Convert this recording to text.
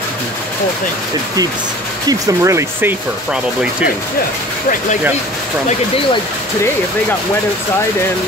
Whole thing. It keeps them really safer, probably, too. Right, yeah, right. Like, like a day like today, if they got wet outside and